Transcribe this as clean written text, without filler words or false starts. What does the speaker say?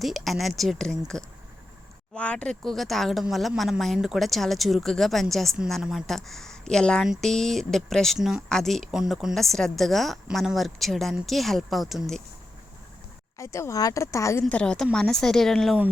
Energy drink. Water ఎక్కువగా తాగడం వల్ల మన మైండ్ కూడా చాలా చురుకుగా పనిచేస్తుంది అనమాట. ఎలాంటి డిప్రెషన్ అది ఉండకుండా శ్రద్ధగా మనం వర్క్ చేయడానికి హెల్ప్ అవుతుంది. అయితే వాటర్ తాగిన తర్వాత మన శరీరంలో.